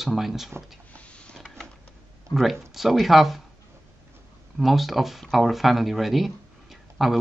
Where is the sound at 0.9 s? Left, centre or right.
Centre.